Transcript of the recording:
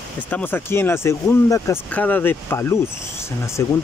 Estamos aquí en la segunda cascada de Palús, en la segunda